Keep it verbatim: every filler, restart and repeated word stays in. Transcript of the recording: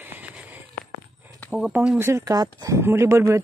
Huwag pa mo sirkat, mulibod.